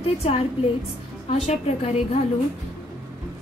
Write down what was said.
ते 4 प्लेट्स अशा प्रकारे घालून.